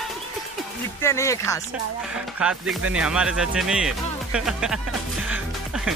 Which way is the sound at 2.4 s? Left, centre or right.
Centre.